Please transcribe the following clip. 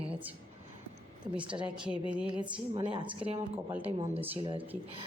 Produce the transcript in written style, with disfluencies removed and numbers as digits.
গেছে। তো মিস্টার রায় খেয়ে বেরিয়ে গেছি, মানে আজকের আমার কপালটাই মন্দ ছিল আর কি।